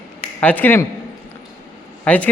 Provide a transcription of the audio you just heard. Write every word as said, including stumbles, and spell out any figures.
Ice cream, ice.